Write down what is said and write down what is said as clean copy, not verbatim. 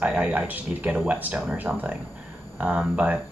I just need to get a whetstone or something. But